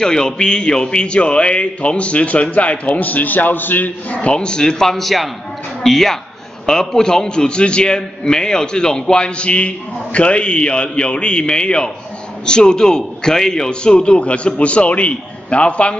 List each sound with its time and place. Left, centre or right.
0.0 s a man's voice: centre; by 3.9 s left
4.1 s a man's voice: left